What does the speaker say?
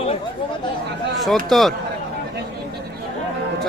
70।